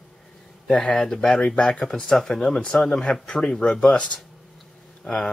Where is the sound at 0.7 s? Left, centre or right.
Left.